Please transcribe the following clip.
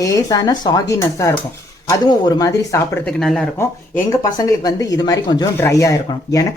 லேசான சாகினஸ்ஸாக இருக்கும். அதுவும் ஒரு மாதிரி சாப்பிட்றதுக்கு நல்லா இருக்கும். எங்கள் பசங்களுக்கு வந்து இது மாதிரி கொஞ்சம் ட்ரையாக இருக்கணும். எனக்கு